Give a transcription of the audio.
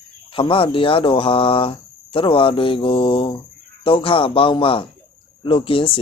ထမ်ႇမတရားတော်ဟာ သတ္တဝါတွေကို ဒုက္ခအပေါင်းမှ လွတ်ကင်းစေ။